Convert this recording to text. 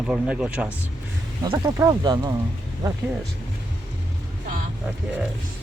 Wolnego czasu. No taka prawda, no. Tak jest. Tak. Tak jest.